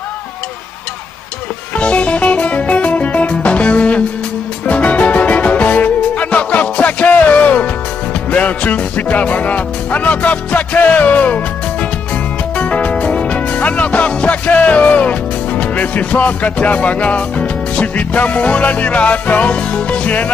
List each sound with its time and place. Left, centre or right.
1.8 s music: left
12.5 s speech: left